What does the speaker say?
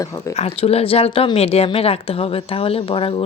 হবে। আর চুলার জালটাও মিডিয়ামে রাখতে হবে, তাহলে বড়াগুলো।